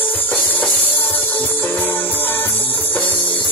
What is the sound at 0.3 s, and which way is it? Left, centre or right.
Music, left.